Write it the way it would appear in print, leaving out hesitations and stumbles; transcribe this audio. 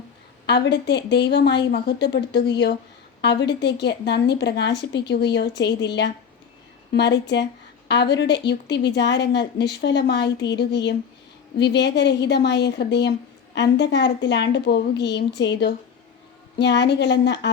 അവിടുത്തെ ദൈവമായി മഹത്വപ്പെടുത്തുകയോ അവിടുത്തേക്ക് നന്ദി പ്രകാശിപ്പിക്കുകയോ ചെയ്തില്ല. മറിച്ച് അവരുടെ യുക്തിവിചാരങ്ങൾ നിഷ്ഫലമായി തീരുകയും വിവേകരഹിതമായ ഹൃദയം അന്ധകാരത്തിലാണ്ടുപോവുകയും ചെയ്തു. ജ്ഞാനികളെന്ന.